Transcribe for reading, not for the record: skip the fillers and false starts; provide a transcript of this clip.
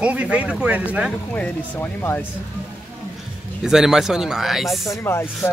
Convivendo com eles, né? Convivendo com eles, são animais. Os animais são animais. Animais são animais.